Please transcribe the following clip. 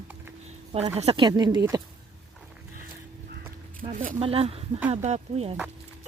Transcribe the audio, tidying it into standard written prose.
Walang sasakyan din dito. Mahaba po yan.